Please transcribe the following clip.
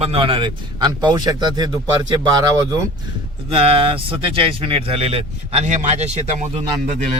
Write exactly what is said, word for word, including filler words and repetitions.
बंद होणार आहे. आणि पाहू शकतात, हे दुपारचे बारा वाजून सत्तेचाळीस मिनिट झालेले आहेत आणि हे माझ्या शेतामधून अंदाज दिलेला.